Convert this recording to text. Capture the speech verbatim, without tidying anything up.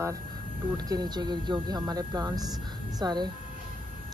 टूट के नीचे गिर गई होगी हमारे प्लांट्स सारे।